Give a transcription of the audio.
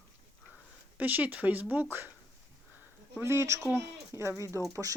Пишіть в Facebook, в лічку, я відео поширю.